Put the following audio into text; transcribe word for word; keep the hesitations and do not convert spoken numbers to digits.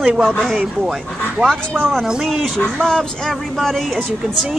Well-behaved boy. Walks well on a leash. He loves everybody. As you can see,